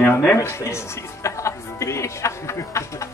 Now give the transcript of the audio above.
Out there. She's nasty.